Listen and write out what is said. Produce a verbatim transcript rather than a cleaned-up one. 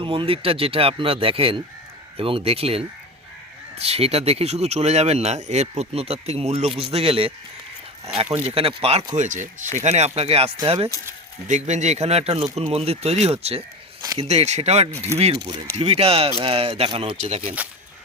মন্দিরটা যেটা আপনারা দেখেন এবং দেখলেন, সেটা দেখে শুধু চলে যাবেন না। এর প্রত্নতাত্ত্বিক মূল্য বুঝতে গেলে এখন যেখানে পার্ক হয়েছে সেখানে আপনাকে আসতে হবে। দেখবেন যে এখানেও একটা নতুন মন্দির তৈরি হচ্ছে, কিন্তু সেটাও একটা ঢিবির উপরে, ঢিবিটা দেখানো হচ্ছে দেখেন।